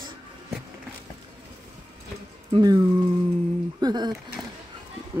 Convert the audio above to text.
Moo.